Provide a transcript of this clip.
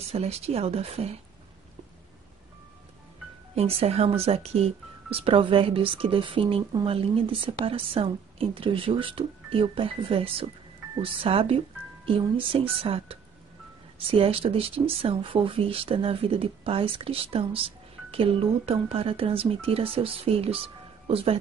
Celestial da fé. Encerramos aqui os provérbios que definem uma linha de separação entre o justo e o perverso, o sábio e o insensato. Se esta distinção for vista na vida de pais cristãos que lutam para transmitir a seus filhos os